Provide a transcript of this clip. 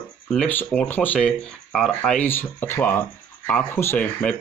Lips ओठों से और eyes अथवा आँखों से मैं।